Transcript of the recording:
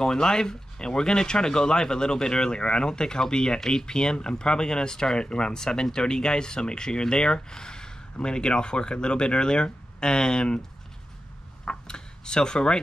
Going live, and we're gonna try to go live a little bit earlier. I don't think I'll be at 8 p.m. I'm probably gonna start around 7:30, guys, so make sure you're there. I'm gonna get off work a little bit earlier. And so for right